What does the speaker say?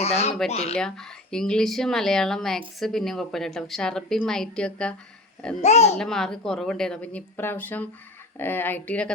എഴുതാനൊന്നും പറ്റില്ല. English, Malayalam, maths പിന്നെ കുഴപ്പമില്ല കേട്ടോ. പക്ഷെ അറബിയും IT ഒക്കെ നല്ല മാർക്ക് കുറവുണ്ടായിരുന്നു. അപ്പം ഇനി ഇപ്രാവശ്യം ITയിലൊക്കെ.